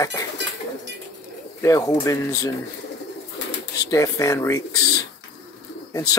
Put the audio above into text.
Their Rubens and Stefan Ricks. And